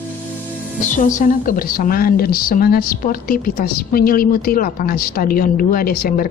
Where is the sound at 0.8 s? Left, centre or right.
Left.